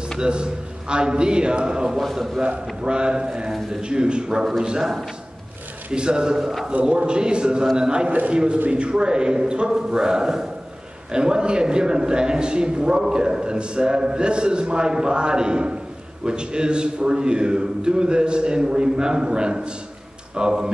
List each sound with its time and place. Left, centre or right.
0.2 s a man's voice: right
5.9 s a man's voice: right